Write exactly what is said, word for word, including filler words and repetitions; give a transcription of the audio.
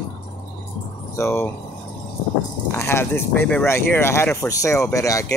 So I have this baby right here. I had it for sale, but I guess.